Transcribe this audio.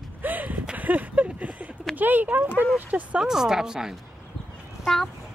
Jay, you got to finish the song. It's a stop sign. Stop.